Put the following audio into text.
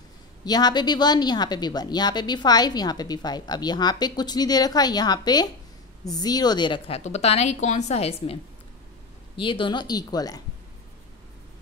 यहाँ पे भी 1, यहाँ पे भी 1, यहाँ पे भी 5, यहाँ पे भी 5। अब यहाँ पे कुछ नहीं दे रखा, यहाँ पे 0 दे रखा है, तो बताना है कि कौन सा है इसमें। ये दोनों इक्वल है।